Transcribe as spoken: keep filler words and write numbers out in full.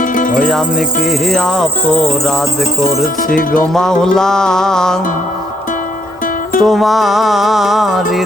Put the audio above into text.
ওই আমি কি অপরাধ করছি গো মাওলা তোমার?